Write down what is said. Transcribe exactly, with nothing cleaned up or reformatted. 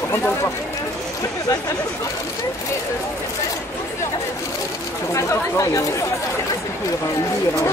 Rentre dans le parc. Tu rentres dans le parc, là, il y a un, il y avait un.